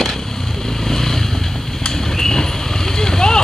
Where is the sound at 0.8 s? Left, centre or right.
Centre.